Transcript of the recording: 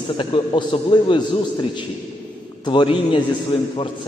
Такої особливої зустрічі творіння зі своїм Творцем.